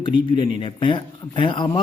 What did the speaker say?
ကတိပြုတဲ့အနေနဲ့ဘဏ်အာမ